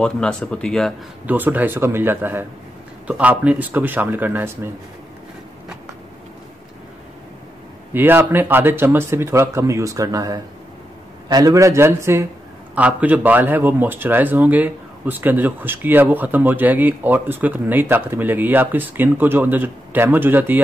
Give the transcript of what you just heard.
बहुत मुनासिब होती है, 200-250 का मिल जाता है। तो आपने इसको भी शामिल करना है इसमें। ये आपने आधे चम्मच से भी थोड़ा कम यूज़ करना है। Aloe vera gel से आपके जो बाल है वो मॉइस्चराइज होंगे, उसके अंदर जो खुश्की है वो ख़त्म हो जाएगी और उसको एक नई ताकत मिलेगी। ये आपकी स्किन को जो अंदर जो डैमेज हो जाती है।